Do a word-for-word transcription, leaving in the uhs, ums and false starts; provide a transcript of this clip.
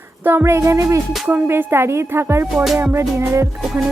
তো আমরা এখানে বেশিক্ষণ বেশ দাঁড়িয়ে থাকার পরে আমরা ডিনারের ওখানে।